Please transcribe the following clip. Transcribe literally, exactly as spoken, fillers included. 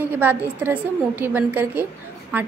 के बाद इस तरह से मुट्ठी बन करके आटे।